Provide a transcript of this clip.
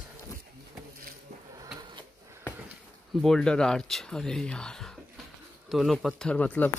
Boulder arch, अरे यार दोनों पत्थर मतलब।